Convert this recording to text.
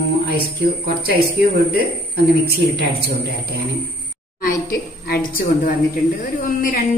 കുറച്ച് ice cube ഇട്ട് ഒന്ന് മിക്സിയിലിട്ട് അടിച്ചു കൊണ്ടുവരട്ടെ. ഞാൻ ആയിട്ട് അടിച്ചു കൊണ്ടുവന്നിട്ടുണ്ട്. ഒരു 1-2.